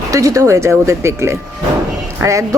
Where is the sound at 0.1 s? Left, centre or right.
Right.